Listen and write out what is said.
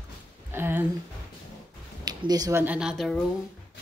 And this one another room.